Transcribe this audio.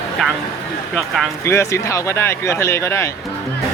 กลางเกลือกลาง เกลือสินเทาก็ได้ เกลือทะเลก็ได้